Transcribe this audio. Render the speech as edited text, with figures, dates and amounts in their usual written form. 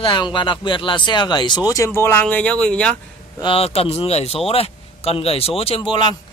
Ràng và đặc biệt là xe gẩy số trên vô lăng đây nhá quý vị nhá. Cần gẩy số đây, cần gẩy số trên vô lăng.